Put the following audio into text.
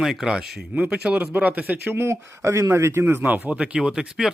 Найкращий. Ми почали розбиратися, чому, а він навіть і не знав. Отакий от експерт.